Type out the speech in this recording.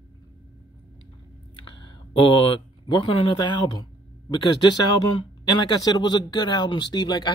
Or work on another album. Because this album, and like I said, it was a good album, Steve. Like, I